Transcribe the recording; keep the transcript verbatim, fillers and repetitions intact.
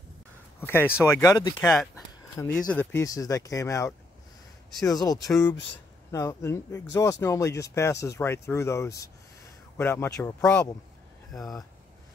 Okay, so I gutted the cat, and these are the pieces that came out. See those little tubes? Now, the exhaust normally just passes right through those without much of a problem. Uh,